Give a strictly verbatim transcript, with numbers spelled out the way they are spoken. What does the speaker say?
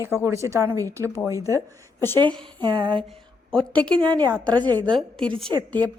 ഒക്കെ കുടിച്ചിട്ടാണ് വീട്ടിൽ പോയത്. പക്ഷേ ഒറ്റയ്ക്ക് ഞാൻ യാത്ര ചെയ്ത് തിരിച്ചെത്തിയപ്പോൾ.